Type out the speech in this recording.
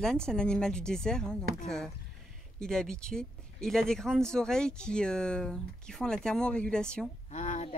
L'âne, c'est un animal du désert, hein, donc il est habitué. Il a des grandes oreilles qui font la thermorégulation. Ah.